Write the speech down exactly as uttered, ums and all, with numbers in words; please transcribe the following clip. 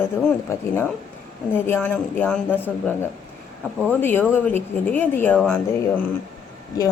அதுவும் வந்து பார்த்திங்கன்னா அந்த தியானம் தியானம் தான் சொல்கிறாங்க. அப்போது இந்த யோக விழிக்கு அந்த அந்த.